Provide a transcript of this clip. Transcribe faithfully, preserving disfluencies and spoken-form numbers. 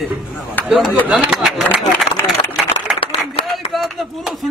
धन्यवाद। प्रार्थना पूरो।